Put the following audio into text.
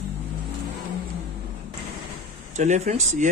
चलिए फ्रेंड्स, ये।